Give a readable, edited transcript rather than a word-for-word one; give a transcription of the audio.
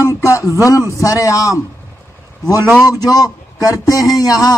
का जुल्म सरेआम, वो लोग जो करते हैं यहाँ।